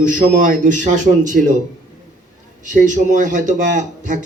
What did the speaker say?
দুঃসময় দুঃশাসন ছিল, সেই সময় হয়তোবা।